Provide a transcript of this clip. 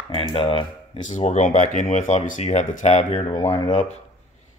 And this is what we're going back in with. Obviously, you have the tab here to line it up.